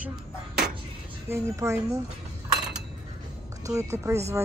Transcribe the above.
Я не пойму, кто это производитель.